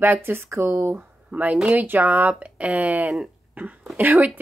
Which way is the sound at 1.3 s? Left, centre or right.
Right.